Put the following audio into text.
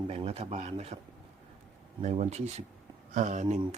แบ่งรัฐบาลนะครับ ในวันที่10 1